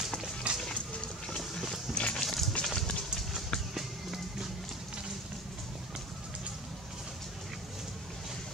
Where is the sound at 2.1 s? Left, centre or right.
Centre.